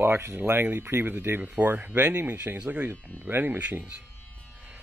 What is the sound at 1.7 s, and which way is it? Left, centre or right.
Speech, right.